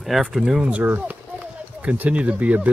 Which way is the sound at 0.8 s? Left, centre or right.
Right.